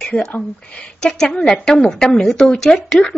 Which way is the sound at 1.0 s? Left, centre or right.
Centre.